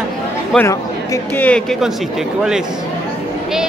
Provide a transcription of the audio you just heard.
Bueno, ¿qué consiste? ¿Cuál es?